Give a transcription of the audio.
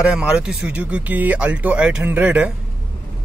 Maruti Suzuki की Alto 800 है।